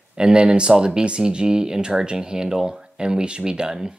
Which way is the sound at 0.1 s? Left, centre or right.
Right.